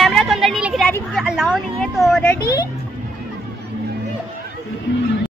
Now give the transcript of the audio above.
Camera तो अंदर नहीं लेके जा रही क्योंकि अलाउ नहीं है। तो रेडी।